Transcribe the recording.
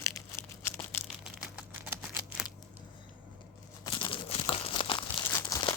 Так.